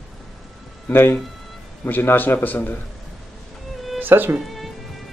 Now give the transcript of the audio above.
नहीं, मुझे नाचना पसंद है। सच में?